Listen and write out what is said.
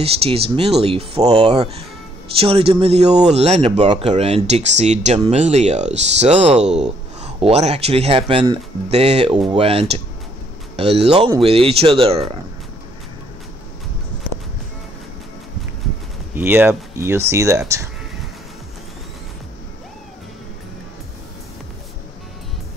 Is mainly for Charli D'Amelio, Lana Barker and Dixie D'Amelio. So, what actually happened? They went along with each other. Yep, you see that.